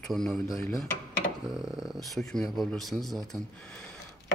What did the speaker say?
Tornavida ile söküm yapabilirsiniz zaten.